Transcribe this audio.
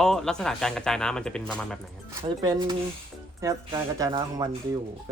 ลักษณะการกระจายน้ำมันจะเป็นประมาณแบบไหนครับ มันจะเป็น เนี่ยครับการกระจายน้ำของมันจะอยู่